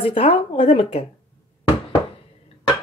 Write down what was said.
زيتها وهذا مكان.